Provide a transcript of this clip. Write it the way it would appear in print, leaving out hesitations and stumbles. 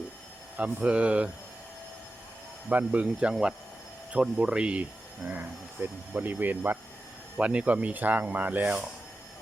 อำเภอ บ้านบึงจังหวัด ชลบุรี เป็นบริเวณวัด วันนี้ก็มีช้างมาแล้ว